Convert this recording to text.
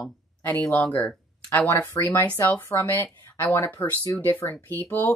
any longer. I want to free myself from it. I want to pursue different people.